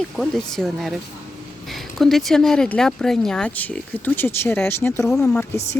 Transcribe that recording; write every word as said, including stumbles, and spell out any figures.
Кондиціонери. Кондиціонери для прання, квітуча черешня, торгової марки.